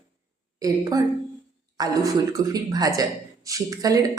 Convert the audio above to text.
এরপর আলু ফুলকপির ভাজা। শীতকালের।